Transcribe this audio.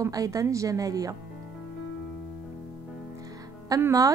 أيضا جمالية. أما.